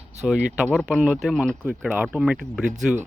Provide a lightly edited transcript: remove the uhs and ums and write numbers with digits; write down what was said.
So ఈ tower పనులు అయితే మనకు ఇక్కడ ఆటోమేటిక్ బ్రిడ్జ్.